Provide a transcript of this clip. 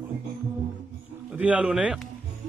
ඉතින් යාළුවනේ.